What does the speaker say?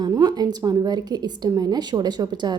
And స్వామివారికి ఇష్టమైన షోడశోపచారం.